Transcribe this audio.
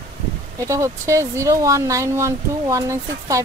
এটা হচ্ছে 019121965।